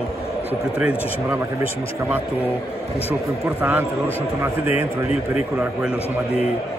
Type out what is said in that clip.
Sul più 13 sembrava che avessimo scavato un solco importante, loro sono tornati dentro e lì il pericolo era quello, insomma, di